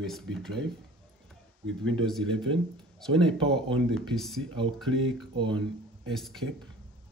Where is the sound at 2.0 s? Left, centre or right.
Centre.